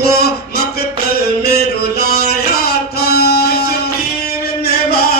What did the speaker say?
को मक़तल में रुलाया था। तीर ने।